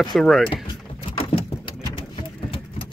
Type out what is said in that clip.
Left to right.